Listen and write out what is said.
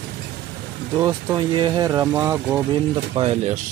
दोस्तों ये है रमा गोविंद पैलेस।